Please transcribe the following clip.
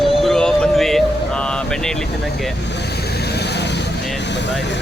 ಗುರು, ಬಂದ್ವಿ ಬೆಣ್ಣೆ ಇಡ್ಲಿ ತಿನ್ನಕ್ಕೆ. ಏನು ಬರ್ತಾ ಇದೀವಿ.